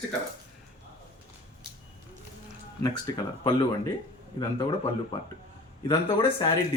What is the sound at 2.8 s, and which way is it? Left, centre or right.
Speech, centre.